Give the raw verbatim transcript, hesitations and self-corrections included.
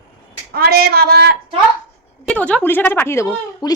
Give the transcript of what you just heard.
আরে বাবা, তোজো পুলিশের কাছে পাঠিয়ে দেবো। পুলিশ।